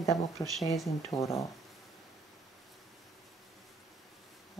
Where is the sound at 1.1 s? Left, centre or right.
Left.